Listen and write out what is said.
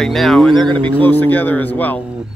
Right now, and they're going to be close together as well.